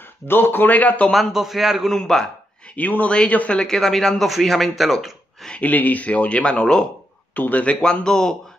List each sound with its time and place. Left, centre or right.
0.3 s speech: left
1.1 s a man's voice: centre
1.9 s speech: centre
2.7 s speech: left
3.6 s speech: centre
5.6 s speech: left; by 6.9 s centre
7.3 s speech: left
7.8 s speech: centre